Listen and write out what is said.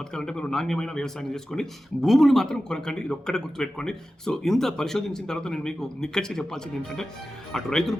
బతకాలంటే మీరు నాణ్యమైన వ్యవసాయం చేసుకోండి, భూములు మాత్రం కొనకండి. ఇది ఒక్కటే గుర్తుపెట్టుకోండి. సో ఇంత పరిశోధించిన తర్వాత నేను మీకు నిక్కచ్చిగా చెప్పాల్సింది ఏంటంటే, అటు రైతులు.